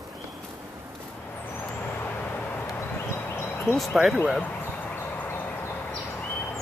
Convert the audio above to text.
Cool spider web.